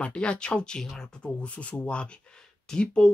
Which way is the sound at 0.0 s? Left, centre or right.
Left.